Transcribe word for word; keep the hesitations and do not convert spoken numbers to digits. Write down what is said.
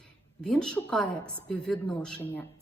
Він шукає співвідношення.